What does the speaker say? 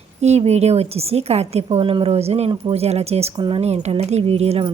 ఈ వీడియో వచ్చేసి కార్తీక పౌర్ణమి రోజు నేను పూజ ఎలా చేసుకున్నాను ఏంటన్నది ఈ వీడియోలో.